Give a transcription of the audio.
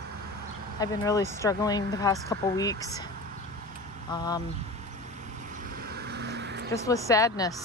I've been really struggling the past couple weeks. Just with sadness.